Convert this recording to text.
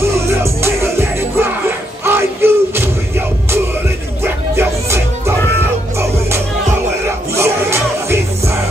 Hood up, nigga, let it ride. Are you your hood and you rep your set? Throw it up, throw it up, throw it up, throw it up.